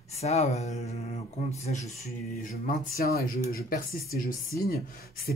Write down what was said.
Ça, je compte, ça, je maintiens et je persiste et je signe. C'est